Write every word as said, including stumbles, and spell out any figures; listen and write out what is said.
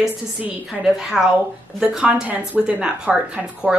To see kind of how the contents within that part kind of correlate.